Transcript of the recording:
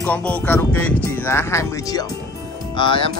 Combo karaoke trị giá 20 triệu. Em.